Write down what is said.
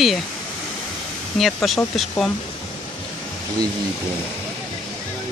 Нет, пошел пешком. Плыви, блин.